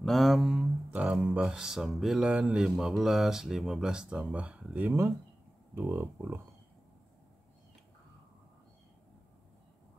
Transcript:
6 tambah 9, 15. 15 tambah 5, 20.